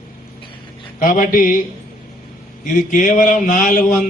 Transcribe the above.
కాబట్టి ఇది కేవలం 400.